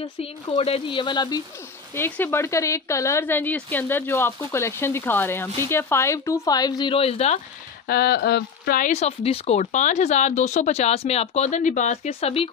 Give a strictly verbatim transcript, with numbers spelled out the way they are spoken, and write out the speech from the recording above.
हसीन कोड है जी ये वाला भी, एक से बढ़कर एक कलर्स हैं जी इसके अंदर जो आपको कलेक्शन दिखा रहे हैं हम, ठीक है। Five two five zero is the price of this coat। पाँच हज़ार दो सौ पचास में आपको अदन लिबास के सभी।